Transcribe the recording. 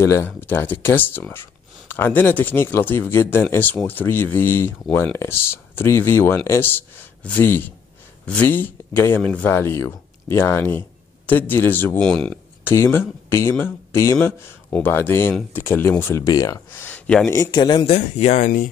بتاعت ال customer. عندنا تكنيك لطيف جدا اسمه 3V1S. 3V1S، V جاية من value، يعني تدي للزبون قيمة قيمة قيمة وبعدين تكلمه في البيع. يعني إيه الكلام ده؟ يعني.